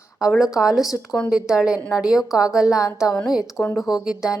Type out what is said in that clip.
ಅವಳು ಕಾಲು ಸುಟ್ಕೊಂಡಿದ್ದಾಳೆ, ನಡೆಯೋಕ್ಕಾಗಲ್ಲ ಅಂತ ಅವನು ಎತ್ಕೊಂಡು ಹೋಗಿದ್ದಾನೆ.